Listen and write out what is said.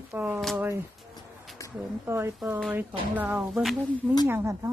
ปอย สวนปอยปอยของเรา เบิ่งเบิ่ง มีหยังหั่นทั้ง